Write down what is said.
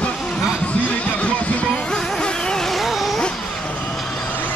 Ah si, les Capois, c'est bon.